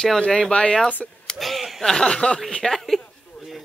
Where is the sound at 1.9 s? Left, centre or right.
Centre.